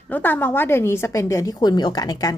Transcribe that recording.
ลูกตาลมองว่าเดือนนี้จะเป็นเดือนที่คุณมีโอกาสในการ